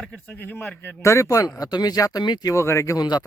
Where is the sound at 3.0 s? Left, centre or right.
Left.